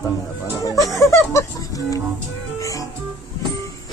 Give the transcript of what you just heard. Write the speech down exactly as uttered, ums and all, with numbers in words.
Tangina, paano kaya?